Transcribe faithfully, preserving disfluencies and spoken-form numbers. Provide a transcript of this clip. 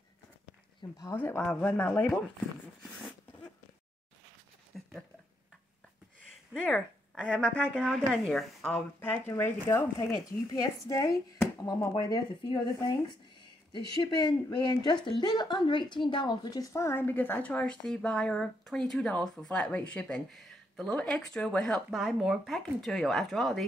You can pause it while I run my label. There, I have my packing all done here. All packed and ready to go. I'm taking it to U P S today. I'm on my way there with a few other things. The shipping ran just a little under eighteen dollars, which is fine because I charged the buyer twenty-two dollars for flat rate shipping. The little extra will help buy more packing material. After all, these